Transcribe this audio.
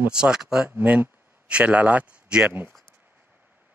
متساقطة من شلالات جيرموك.